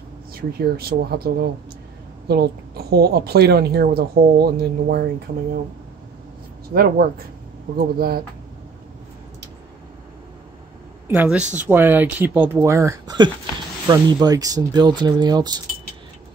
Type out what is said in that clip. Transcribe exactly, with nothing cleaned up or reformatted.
Through here, so we'll have the little little hole, a plate on here with a hole, and then the wiring coming out. So that'll work. We'll go with that. Now this is why I keep all the wire from e-bikes and builds and everything else.